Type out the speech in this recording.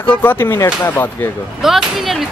कति मिनटमा भत्किएको? 10 मिनट।